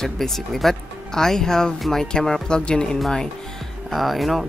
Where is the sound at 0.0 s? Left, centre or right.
Centre.